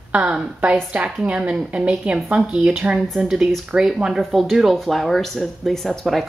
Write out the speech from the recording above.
By stacking them and making them funky, it turns into these great, wonderful doodle flowers. At least that's what I